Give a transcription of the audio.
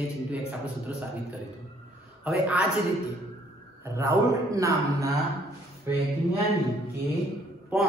H into x આપણે સૂત્ર સાબિત કર્યું હતું. હવે આ જ રીતે રાઉલ્ટ નામના વૈજ્ઞાનિકે પણ.